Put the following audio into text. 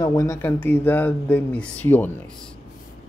Buena cantidad de misiones.